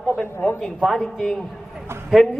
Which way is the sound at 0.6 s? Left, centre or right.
Centre.